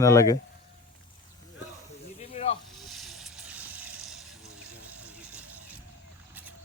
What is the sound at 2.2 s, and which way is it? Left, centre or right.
Snake, left.